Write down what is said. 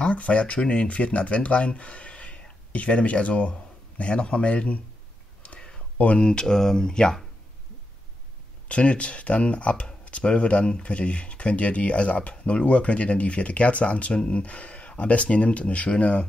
Tag, feiert schön in den vierten Advent rein. Ich werde mich also nachher nochmal melden. Und ja, zündet dann ab 12 Uhr, dann könnt ihr die, also ab 0 Uhr könnt ihr dann die vierte Kerze anzünden. Am besten ihr nehmt eine schöne